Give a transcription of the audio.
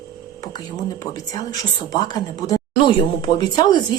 Поки йому не пообіцяли, що собака не буде. Ну, йому пообіцяли, звісно.